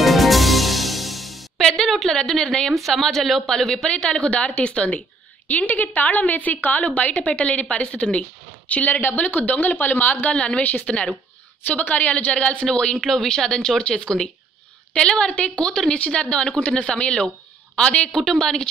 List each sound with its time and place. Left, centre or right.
0.0 s music: centre
1.7 s a woman's voice: centre
2.7 s a woman's voice: centre; by 9.0 s left
9.0 s a woman's voice: left
10.3 s a woman's voice: left
10.6 s a woman's voice: left
12.6 s a woman's voice: left
18.1 s speech: centre